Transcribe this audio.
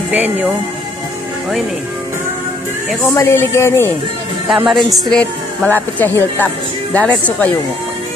Venue. O ini. E ko malili keni. Tamarin Street, malapit ya Hilltop. Diretso kayu mu.